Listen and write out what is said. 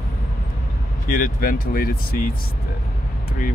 Heated ventilated seats, the three